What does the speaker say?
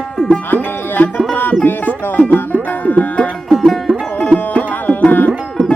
আমি এক পাপিষ্ঠ বান্দা। ও আল্লাহ।